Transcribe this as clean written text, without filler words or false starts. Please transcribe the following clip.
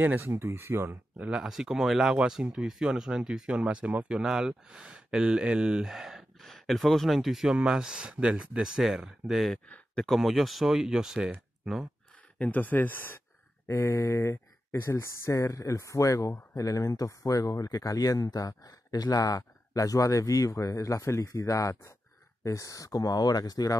Es intuición. Así como el agua es intuición, es una intuición más emocional, el fuego es una intuición más de ser, de como yo soy, yo sé, ¿no? Entonces, es el ser, el fuego, el elemento fuego, el que calienta, es la joie de vivre, es la felicidad, es como ahora que estoy grabando.